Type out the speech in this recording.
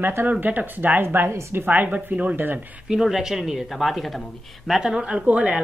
Methanol get oxidized by acidified but phenol doesn't. Phenol reaction ही नहीं देता, बात ही खत्म होगी। मेथनॉल अल्कोहल है।